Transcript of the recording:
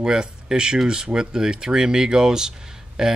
With issues with the Three Amigos.